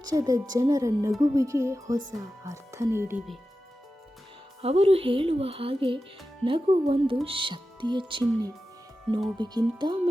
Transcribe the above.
ಪ್ರಪಂಚದ ಜನರ ನಗುವಿಗೆ ಹೊಸ ಅರ್ಥ ನೀಡಿವೆ. ಅವರು ಹೇಳುವ ಹಾಗೆ ನಗು ಒಂದು ಶಕ್ತಿಯ ಚಿಹ್ನೆ, ನೋವಿಗಿಂತ.